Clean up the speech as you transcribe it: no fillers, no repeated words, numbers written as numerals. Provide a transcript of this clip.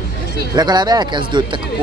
Legalább elkezdődtek a